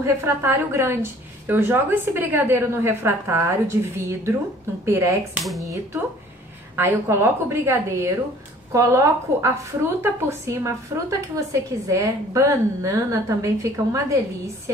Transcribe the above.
Refratário grande. Eu jogo esse brigadeiro no refratário de vidro, um pirex bonito. Aí eu coloco o brigadeiro, coloco a fruta por cima, a fruta que você quiser, banana também fica uma delícia.